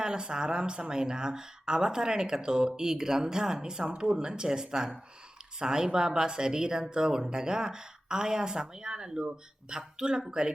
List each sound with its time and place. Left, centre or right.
0.0 s speech: centre